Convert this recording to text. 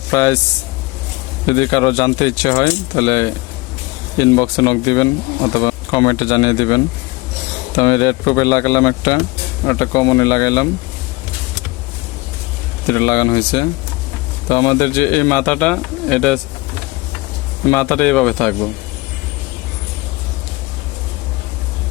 Price যদি কারো জানতে ইচ্ছে হয় তাহলে ইনবক্সে নক দিবেন অথবা কমেন্টে জানিয়ে দিবেন। তো আমি রেড প্রুফে লাগালাম একটা, একটা কমনে লাগাইলাম, এটা লাগানো হয়েছে। তো আমাদের যে এই মাথাটা, এটা মাথাটা এইভাবে থাকবো।